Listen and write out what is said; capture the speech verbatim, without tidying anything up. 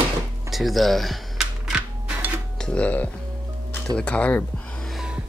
to the to the to the carb.